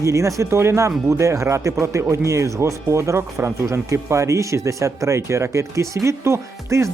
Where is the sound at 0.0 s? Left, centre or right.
Right.